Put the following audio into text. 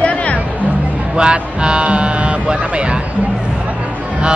Buat apa ya?